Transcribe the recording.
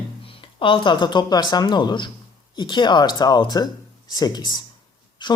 Alt alta toplarsam ne olur? 2 artı 6 8.